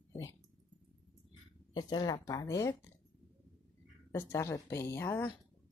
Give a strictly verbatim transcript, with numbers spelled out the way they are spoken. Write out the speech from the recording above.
Miren. Esta es la pared. Está repellada.